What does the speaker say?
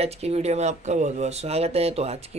आज की वीडियो में आपका बहुत बहुत स्वागत है। तो आज की